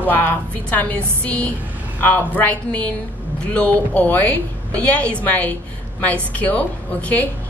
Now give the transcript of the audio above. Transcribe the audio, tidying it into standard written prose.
Our vitamin C brightening glow oil. Here is my scale, okay?